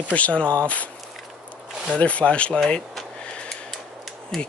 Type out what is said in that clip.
Percent off. Another flashlight. A